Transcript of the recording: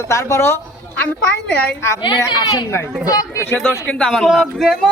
তারপরও আমি পাই নাই। আপনি আসেন নাই, সে দোষ কিন্তু আমার না।